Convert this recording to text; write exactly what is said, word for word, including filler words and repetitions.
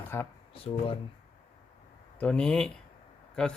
ครับ ส่วน ตัวนี้ ก็